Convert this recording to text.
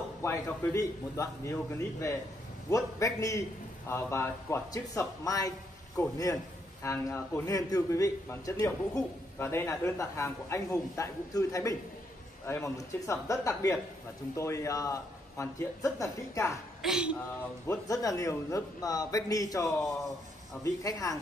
Quay cho quý vị một đoạn video clip về vuốt vecni và của chiếc sập mai cổ niên, hàng cổ niên thưa quý vị, bằng chất liệu gỗ gụ. Và đây là đơn đặt hàng của anh Hùng tại Vũ Thư, Thái Bình. Đây là một chiếc sập rất đặc biệt và chúng tôi hoàn thiện rất là kỹ càng, vuốt rất là nhiều lớp vecni cho vị khách hàng.